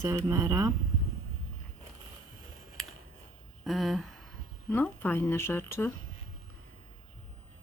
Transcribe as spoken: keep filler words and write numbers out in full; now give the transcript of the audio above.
Elmera. No, fajne rzeczy.